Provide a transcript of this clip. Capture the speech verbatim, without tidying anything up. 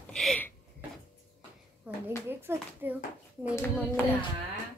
और देख सकते हो मेरी मम्मी।